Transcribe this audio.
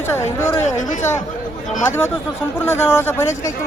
व्हिडिओच्या माध्यमातून संपूर्ण जनावरांच्या बैलाची काही किंमत.